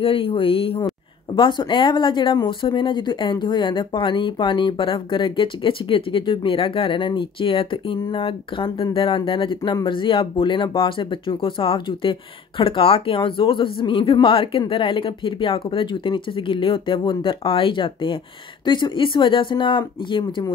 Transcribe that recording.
ਹੋਈ ਹੁਣ। ਬਸ ਹੁਣ ਇਹ ਵਾਲਾ ਜਿਹੜਾ ਮੌਸਮ ਹੈ ਨਾ, ਜਦੋਂ ਇੰਜ ਹੋ ਜਾਂਦਾ, ਪਾਣੀ ਪਾਣੀ, बर्फ़ ਗਰਕ, ਗਿਚ ਗਿਚ ਗਿਚ ਗਿਚ। जो मेरा घर है ना, नीचे है, तो इतना गंद अंदर ਆਂਦਾ है ना, जितना मर्जी आप बोले ना, बाहर से बच्चों को साफ जूते खड़का के आओ, ज़ोर ज़ोर से ज़मीन पे मार के अंदर आए, लेकिन फिर भी आपको पता है जूते नीचे से गिले होते हैं, वो अंदर आ ही जाते हैं। तो इस वजह से ना ये मुझे।